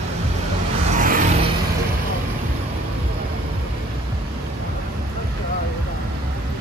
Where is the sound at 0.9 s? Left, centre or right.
Right.